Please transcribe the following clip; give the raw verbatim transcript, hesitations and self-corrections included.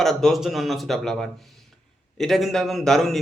আর দশজন অন্য set up লাভার। এটা কিন্তু একদম দারুণ।